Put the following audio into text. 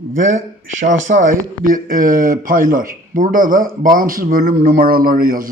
Ve şahsa ait bir paylar. Burada da bağımsız bölüm numaraları yazılı.